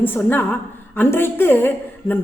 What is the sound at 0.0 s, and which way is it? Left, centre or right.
A woman's voice, left.